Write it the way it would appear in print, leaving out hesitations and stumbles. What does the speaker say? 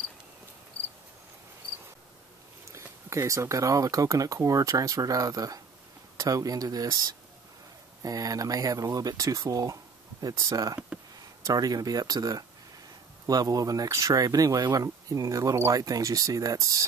Okay, so I've got all the coconut coir transferred out of the tote into this, and I may have it a little bit too full. It's already going to be up to the level of the next tray. But anyway, in the little white things you see, that's